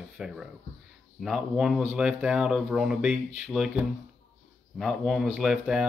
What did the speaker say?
of Pharaoh. Not one was left out over on the beach looking. Not one was left out.